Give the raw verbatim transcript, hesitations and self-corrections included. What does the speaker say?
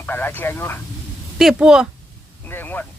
กันหลายเที่ยอยู่ ติปู เนี่ยงวด